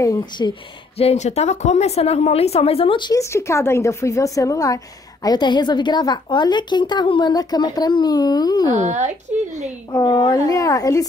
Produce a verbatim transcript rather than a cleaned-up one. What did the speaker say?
Gente, gente, eu tava começando a arrumar o lençol, mas eu não tinha esticado ainda, eu fui ver o celular. Aí eu até resolvi gravar. Olha quem tá arrumando a cama pra mim. Ai, que linda. Olha, eles